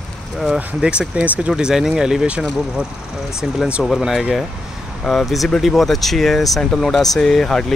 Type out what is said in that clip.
देख सकते हैं इसके जो डिज़ाइनिंग एलिवेशन है वो बहुत simple and sober बनाया गया है। विजिबिलिटी बहुत अच्छी है, सेंट्रल नोएडा से हार्डली।